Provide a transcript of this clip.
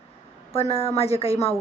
पण माझे काही माऊ.